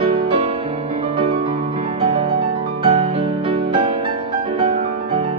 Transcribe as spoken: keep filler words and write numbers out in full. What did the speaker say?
(no speech)